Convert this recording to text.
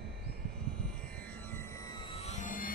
(no speech)